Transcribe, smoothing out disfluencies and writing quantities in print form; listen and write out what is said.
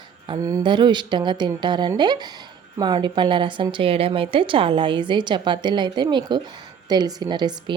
అందరూ ఇష్టంగా తింటారండి. మామిడి పండ్ల రసం చేయడం అయితే చాలా ఈజీ. చపాతీలు అయితే మీకు తెలిసిన రెసిపీ.